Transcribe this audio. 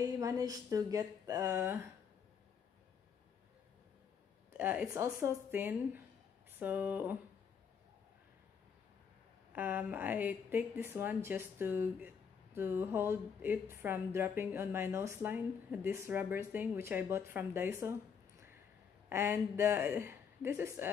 I managed to get it's also thin, so I take this one just to hold it from dropping on my nose line, this rubber thing which I bought from Daiso. And this is